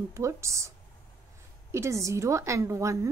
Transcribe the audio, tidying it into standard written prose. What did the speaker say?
Inputs, it is 0 and 1.